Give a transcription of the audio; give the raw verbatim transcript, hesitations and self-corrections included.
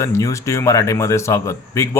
News T V मराठीमध्ये स्वागत. Big.